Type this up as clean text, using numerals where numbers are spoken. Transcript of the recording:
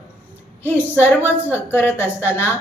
हे सर्वच करत असताना.